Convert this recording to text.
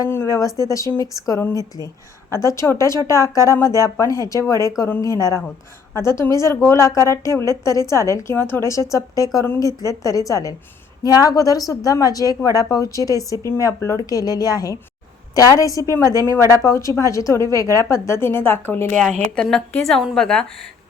व्यवस्थित अशी मिक्स करून घेतली. आता छोट्या छोट्या आकारामध्ये आपण ह्याचे वडे करून घेणार आहोत. आता तुम्ही जर गोल आकारात ठेवलेत तरी चालेल किंवा थोडेसे चपटे करून घेतलेत तरी चालेल. ह्या अगोदरसुद्धा माझी एक वडापावची रेसिपी मी अपलोड केलेली आहे. त्या रेसिपीमध्ये मी वडापावची भाजी थोडी वेगळ्या पद्धतीने दाखवलेली आहे, तर नक्की जाऊन बघा.